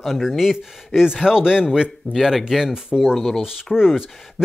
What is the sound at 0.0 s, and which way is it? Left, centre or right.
Speech, centre.